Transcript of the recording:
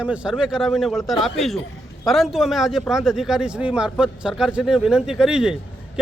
અમે સર્વે કરાવીને વળતર આપીશું. પરંતુ અમે આજે પ્રાંત અધિકારી શ્રી મારફત સરકારશ્રીને વિનંતી કરી છે.